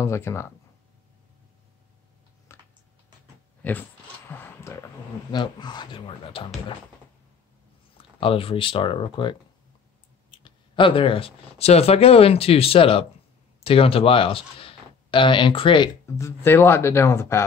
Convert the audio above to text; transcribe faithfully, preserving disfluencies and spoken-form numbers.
I cannot. If there, nope, it didn't work that time either. I'll just restart it real quick. Oh, there it is. So if I go into setup to go into BIOS uh, and create, they locked it down with a password.